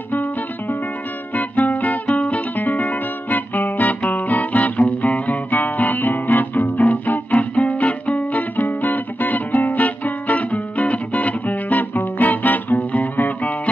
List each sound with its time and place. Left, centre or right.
1.3 s music: left